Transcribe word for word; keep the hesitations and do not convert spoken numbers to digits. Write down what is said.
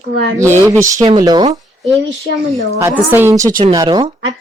వారు ఏ విషయములో ఏ విషయములో అతిశయించుచున్నారో.